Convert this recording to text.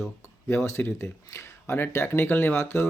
વ્યવસ્થિત રીતે. અને ટેકનિકલની વાત કરું.